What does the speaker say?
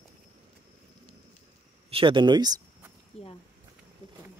You share the noise? Yeah.